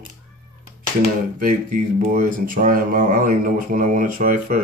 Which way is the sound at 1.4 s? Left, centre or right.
Centre.